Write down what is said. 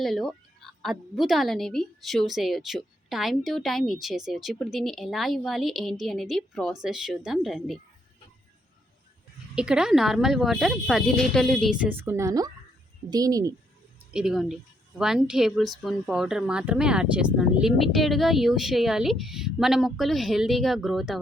అద్భుతాలు అనేవి చూసేయొచ్చు. Time to time ఇచ్చేసేయచ్చు. ఇప్పుడు దీన్ని ఎలా ఇవ్వాలి ఏంటి అనేది ప్రాసెస్ చూద్దాం రండి. ఇక్కడ నార్మల్ వాటర్ 10 లీటర్లు తీసేసుకున్నాను. దీనిని ఇదిగోండి 1 table spoon powder మాత్రమే యాడ్ చేస్తున్నాను. లిమిటెడ్గా యూజ్ చేయాలి, మన మొక్కలు హెల్తీగా గ్రోత్.